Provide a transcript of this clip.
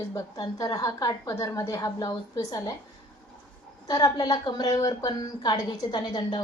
बघता तर हा काठपदरमध्ये हा ब्लाऊज पीस आला आहे. तर आपल्याला कमरेवर पण काठ घ्यायचे आणि दंडावर.